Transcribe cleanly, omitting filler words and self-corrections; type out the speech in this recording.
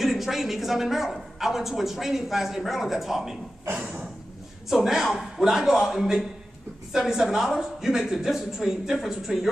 You didn't train me because I'm in Maryland. I went to a training class in Maryland that taught me. So now, when I go out and make $77, you make the difference between your